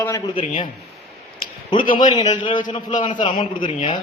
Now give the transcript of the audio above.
தானே கொடுக்குறீங்க. கொடுக்கும்போது நீங்கள் 2 ரூபா வச்சுன்னா ஃபுல்லாக தானே சார் அமௌண்ட் கொடுக்குறீங்க.